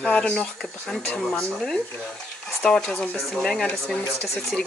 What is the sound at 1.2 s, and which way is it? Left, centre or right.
Speech, centre.